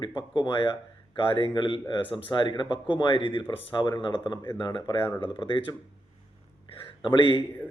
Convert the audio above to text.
പക്വമായ കാര്യങ്ങളിൽ സംസാരിക്കണം, പക്വമായ രീതിയിൽ പ്രസ്താവനകൾ നടത്തണം എന്നാണ് പറയാനുള്ളത്. പ്രത്യേകിച്ചും നമ്മൾ ഈ